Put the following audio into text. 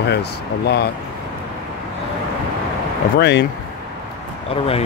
Has a lot of rain. A lot of rain.